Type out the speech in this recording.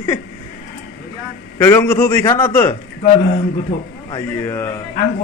गोगोम गोथौ दैखा नादो। गोगोम गोथौ। आइया। आं।